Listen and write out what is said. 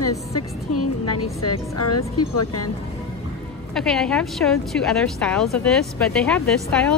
Is $16.96. All right, let's keep looking. Okay, I have showed two other styles of this, but they have this style.